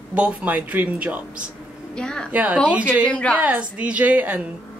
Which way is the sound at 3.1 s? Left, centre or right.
Centre.